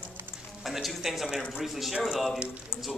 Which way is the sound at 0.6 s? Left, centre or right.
Centre.